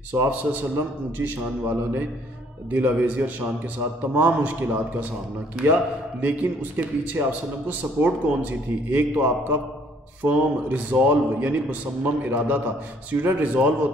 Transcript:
सो आप वसल्लम ऊंची शान वालों ने दिल आवेज़ी और शान के साथ तमाम मुश्किलात का सामना किया, लेकिन उसके पीछे आप वसल्लम को सपोर्ट कौन सी थी? एक तो आपका फर्म रिजॉल्व यानी मुसम्मम इरादा था। Student, resolve.